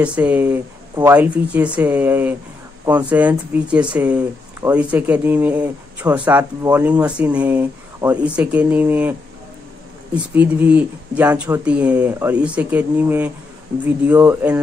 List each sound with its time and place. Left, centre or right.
0.0 s speech: centre
10.1 s speech: centre